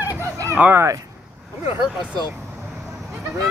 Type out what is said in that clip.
All right. I'm gonna hurt myself. You ready?